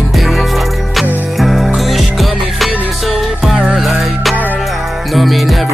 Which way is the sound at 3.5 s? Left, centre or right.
Centre.